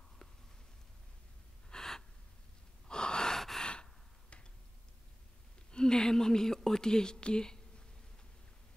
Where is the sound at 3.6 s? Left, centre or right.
Centre.